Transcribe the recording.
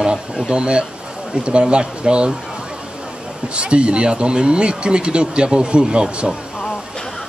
Och de är inte bara vackra och stiliga, de är mycket, mycket duktiga på att sjunga också.